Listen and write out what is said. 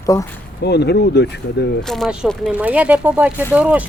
Вон грудочка, диви. Комашок нема. Я де побачу дорожку.